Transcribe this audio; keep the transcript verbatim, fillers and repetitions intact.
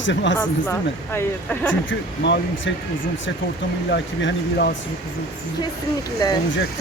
Asla. Karıştırmazsınız değil mi? Hayır. Çünkü malum set uzun, set ortamı illaki bir hani bir rahatsızlık, huzursuzluk Kesinlikle. olacak.